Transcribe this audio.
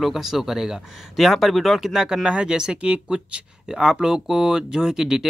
लोगों का शो करेगा। तो यहाँ पर विड्रॉल कितना करना है, जैसे कि कुछ आप लोगों को जो है कि डिटेल।